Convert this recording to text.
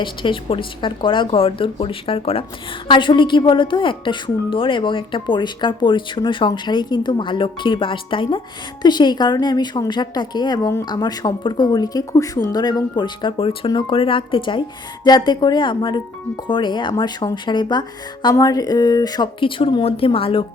টেস পরিষ্কার করা, ঘরদোর পরিষ্কার করা। আসলে কি বলতো, একটা সুন্দর এবং একটা পরিষ্কার পরিচ্ছন্ন সংসারেই কিন্তু মা লক্ষ্মীর বাস, তাই না? তো সেই কারণে আমি সংসারটাকে এবং আমার সম্পর্কগুলিকে খুব সুন্দর এবং পরিষ্কার পরিচ্ছন্ন করে রাখতে চাই, যাতে করে আমার ঘরে, আমার সংসারে বা আমার সব কিছুর মধ্যে মা লক্ষ্মী।